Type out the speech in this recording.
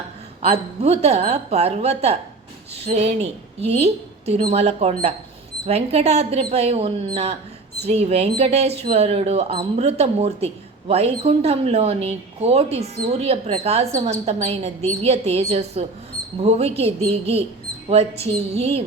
అద్భుత పర్వత శ్రేణి ఈ తిరుమల కొండ. వెంకటాద్రిపై ఉన్న శ్రీ వెంకటేశ్వరుడు అమృతమూర్తి. వైకుంఠంలోని కోటి సూర్య ప్రకాశవంతమైన దివ్య తేజస్సు భువికి దిగి వచ్చి ఈ